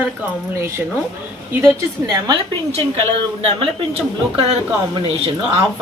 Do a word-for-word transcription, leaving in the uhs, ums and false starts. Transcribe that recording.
Combination. ఇది వచ్చేసి నెమల పింఛం కలర్, నెమల పింఛం blue colour combination, off.